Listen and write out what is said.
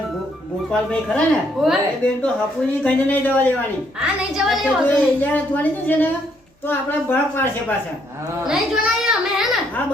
ગોપાલભાઈ ખરા ને, હોવે. એ બેન તો હપુની ગંજ નહીં જવા દેવાની. હા, નહીં જવા લેવો. જો એ અહીંયા જોવાની જશે ને તો આપણા ભાગ પાડશે પાછા. નહીં જોનાય અમે હે ને. હા.